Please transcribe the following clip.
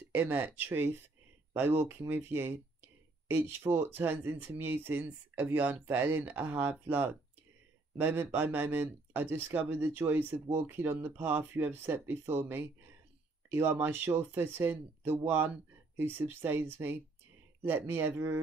Emet, truth, by walking with you. Each thought turns into musings of your unfailing Ahav love. Moment by moment, I discover the joys of walking on the path you have set before me. You are my sure footing, the one who sustains me. Let me ever